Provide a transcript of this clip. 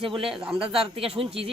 বলে আমরা যার থেকে শুনছি।